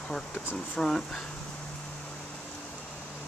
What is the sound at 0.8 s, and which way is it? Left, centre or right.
Speech, centre.